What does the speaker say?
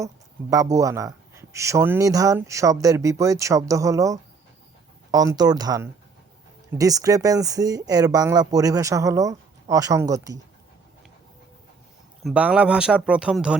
বাবুয়ানা। সন্নিধান শব্দের বিপরীত শব্দ হল অন্তর্ধান। ডিসক্রেপেন্সি এর বাংলা পরিভাষা হল অসঙ্গতি। বাংলা ভাষার প্রথম ধ্বনি।